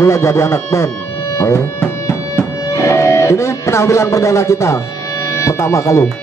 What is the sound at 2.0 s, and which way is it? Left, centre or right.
Music, left.